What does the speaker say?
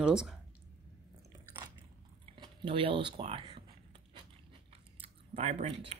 Noodles. No yellow squash. Vibrant.